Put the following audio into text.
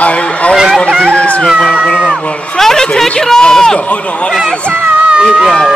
I always want to do this whenever I'm on stage. Try to take it off! Let's go. Oh no, what is this? Yeah.